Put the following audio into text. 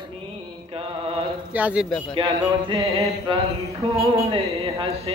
কি আজীব ব্যাপার। কেন যে প্রাণ খুলে হাসে।